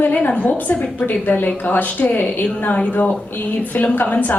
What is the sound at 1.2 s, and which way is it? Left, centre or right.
A woman's voice, left.